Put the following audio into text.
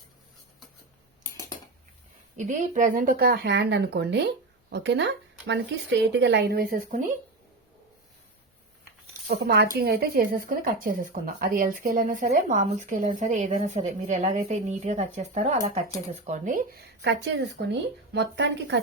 ఇది ప్రజెంట్ ఒక హ్యాండ్ అనుకోండి, ఓకేనా. మనకి స్ట్రైట్ గా లైన్ వేసేసుకుని ఒక మార్కింగ్ అయితే చేసేసుకుని కట్ చేసేసుకుందాం. అది ఎల్ స్కేల్ అయినా సరే, మామూలు స్కేల్ అయినా సరే, ఏదైనా సరే మీరు ఎలాగైతే నీట్ గా కట్ చేస్తారో అలా కట్ చేసేసుకోండి. కట్ చేసేసుకుని మొత్తానికి కట్